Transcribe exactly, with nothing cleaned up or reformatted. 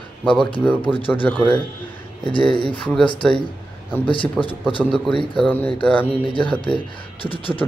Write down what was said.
বাবা কীভাবে পরিচর্যা করে। এই যে এই ফুল গাছটাই আমি বেশি পছন্দ করি, কারণ এটা আমি নিজের হাতে ছোট ছোট।